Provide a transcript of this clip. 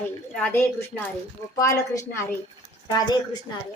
Radhe Krishna Hare, Gopal Krishna Hare, Radhe Krishna Hare.